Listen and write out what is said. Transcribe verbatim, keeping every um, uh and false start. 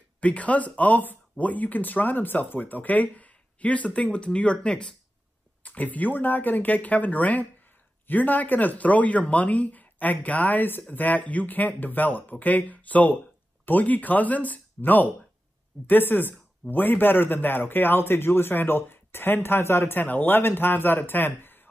because of what you can surround himself with, okay? Here's the thing with the New York Knicks. If you are not gonna get Kevin Durant, you're not gonna throw your money at guys that you can't develop, okay? So Boogie Cousins, no. This is way better than that, okay? I'll take Julius Randle ten times out of ten, eleven times out of ten.